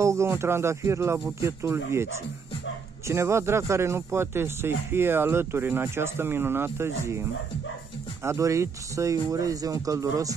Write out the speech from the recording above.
Adaugă un trandafir la buchetul vieții. Cineva drag care nu poate să-i fie alături în această minunată zi, a dorit să-i ureze un călduros.